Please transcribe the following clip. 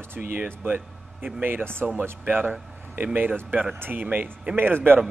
2 years, but it made us so much better. It made us better teammates. It made us better.